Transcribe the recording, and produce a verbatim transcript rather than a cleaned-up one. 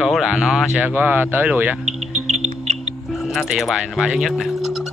Số là nó sẽ có tới lui đó. Nó tùy theo bài, bài thứ nhất nè.